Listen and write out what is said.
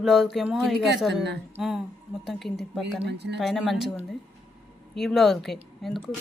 బ్లౌజ్కి ఏమో ఇక అసలు మొత్తం కింది పక్కనే, పైన మంచిగా ఉంది. ఈ బ్లౌజ్కి ఎందుకు?